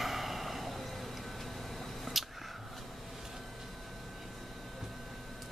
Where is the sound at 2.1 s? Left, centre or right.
Centre.